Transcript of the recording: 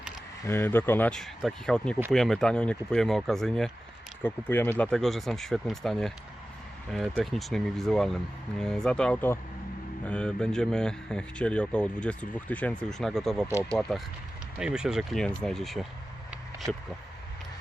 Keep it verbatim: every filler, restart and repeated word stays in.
dokonać. Takich aut nie kupujemy tanio, nie kupujemy okazyjnie, tylko kupujemy dlatego, że są w świetnym stanie technicznym i wizualnym. Za to auto będziemy chcieli około dwudziestu dwóch tysięcy już na gotowo po opłatach. No i myślę, że klient znajdzie się szybko.